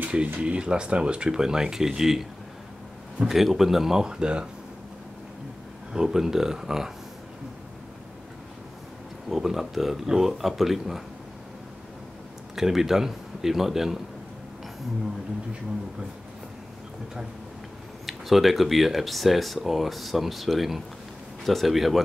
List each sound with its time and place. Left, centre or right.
0.4 s speech: right
5.9 s speech: centre
9.3 s speech: centre
12.5 s speech: centre
18.0 s speech: centre